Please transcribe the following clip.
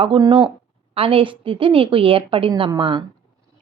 బాగున్ను అనే స్థితి నీకు ఏర్పడిందమ్మా.